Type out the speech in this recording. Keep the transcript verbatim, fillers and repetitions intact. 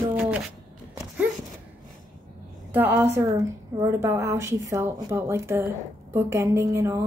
The author wrote about how she felt about like the book ending and all.